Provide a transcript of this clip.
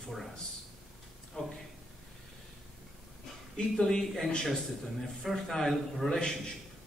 For us. Okay. Italy and Chesterton, a fertile relationship.